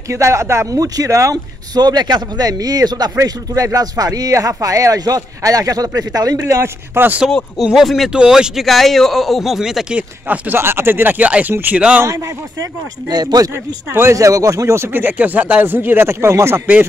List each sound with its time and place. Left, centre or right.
0.1 s speech: right
0.7 s speech: right
1.7 s speech: right
6.4 s speech: right
7.0 s speech: right
7.7 s speech: centre
8.1 s speech: centre
8.6 s speech: centre
9.9 s speech: right
13.2 s speech: right
14.1 s speech: right
14.9 s speech: right